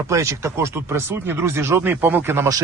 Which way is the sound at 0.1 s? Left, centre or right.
Centre.